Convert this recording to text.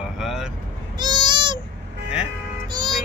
बाहर। हैं?